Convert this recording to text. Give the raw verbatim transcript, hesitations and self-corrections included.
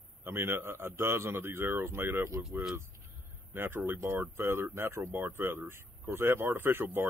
I mean, a, a dozen of these arrows made up with, with naturally barred feather, natural barred feathers. Of course, they have artificial barred.